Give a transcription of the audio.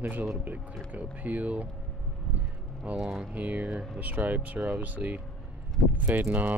There's a little bit of clear coat peel along here. The stripes are obviously fading off.